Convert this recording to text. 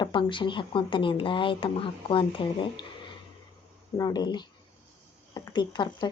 ಫಂಕ್ಷನ್ಗೆ ಹಾಕ್ಕೊತಾನೆ ಅಂದ್ಲು. ಆಯ್ತಮ್ಮ ಹಾಕು ಅಂತ ಹೇಳಿದೆ. ನೋಡಿ ಇಲ್ಲಿ ಅಗದಿ ಪರ್ಫೆಕ್ಟ್.